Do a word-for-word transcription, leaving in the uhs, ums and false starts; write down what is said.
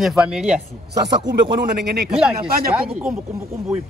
Familia si. Sasa kumbe kwa nini unanengeneka? Ila Tunafanya kishikaji. kumbukumbu kumbukumbu ipo.